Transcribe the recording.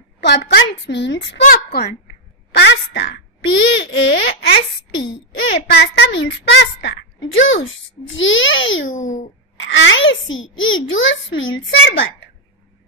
Popcorn means popcorn. Pasta. P-A-S-T-A. Pasta means pasta. Juice. J-U-I-C-E. Juice means sarbat.